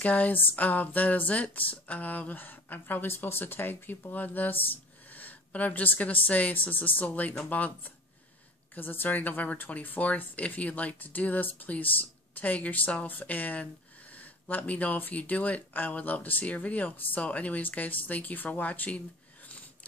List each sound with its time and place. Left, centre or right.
0.0 s speech: left